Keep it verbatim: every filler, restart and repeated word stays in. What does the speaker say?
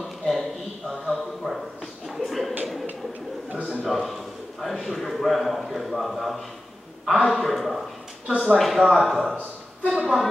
And eat a healthy breakfast. Listen, Joshua, I'm sure your grandma cares a lot about you. I care about you, just like God does. Think about